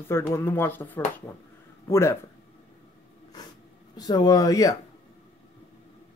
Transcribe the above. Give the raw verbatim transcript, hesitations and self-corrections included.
The third one, then watch the first one. Whatever. So, uh, yeah.